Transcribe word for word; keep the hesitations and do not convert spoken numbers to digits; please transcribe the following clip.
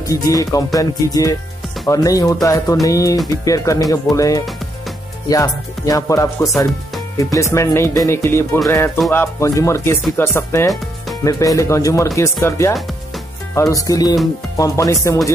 कीजिए, कंप्लेन कीजिए, और नहीं होता है तो नहीं रिपेयर करने के बोले या यहाँ पर आपको सर रिप्लेसमेंट नहीं देने के लिए बोल रहे हैं तो आप कंज्यूमर केस भी कर सकते हैं। मैं पहले कंज्यूमर केस कर दिया और उसके लिए कंपनी से मुझे।